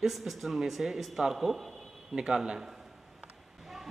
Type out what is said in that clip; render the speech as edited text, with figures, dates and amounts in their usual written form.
इस पिस्टन में से इस तार को निकालना है।